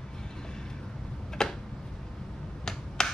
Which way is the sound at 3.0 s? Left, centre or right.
Left.